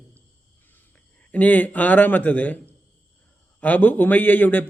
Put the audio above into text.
ഇനി ആറാമത്തത്, അബു ഉമയ്യയുടെ